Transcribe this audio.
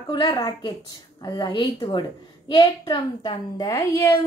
Rocket, அதுதான் eighth word. ஏற்றம் தந்த.